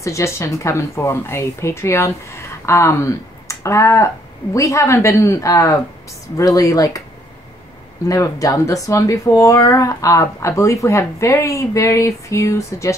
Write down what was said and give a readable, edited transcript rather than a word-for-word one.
Suggestion coming from a Patreon. We haven't been really like never done this one before. I believe we have very, very few suggestions.